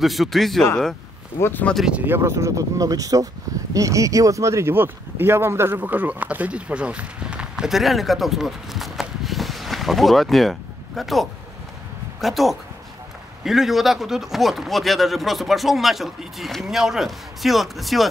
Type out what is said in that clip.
Это все ты сделал, да? Вот смотрите, я просто уже тут много часов. И вот смотрите, вот, я вам даже покажу. Отойдите, пожалуйста. Это реальный каток, вот. Аккуратнее. Вот. Каток. Каток. И люди вот так вот тут, вот я даже просто пошел, начал идти, и у меня уже сила.